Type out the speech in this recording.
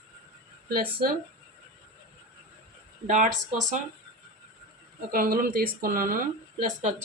Plus dots కోసం ఒక అంగుళం తీసుకున్నాను. ప్లస్ ఖర్చు.